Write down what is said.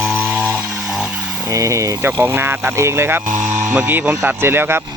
นี่เจ้าของนาตัดเองเลยครับ เมื่อกี้ผมตัดเสร็จแล้วครับ